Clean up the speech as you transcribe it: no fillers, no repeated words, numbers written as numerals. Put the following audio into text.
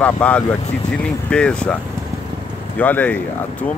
Trabalho aqui de limpeza. E olha aí, a turma.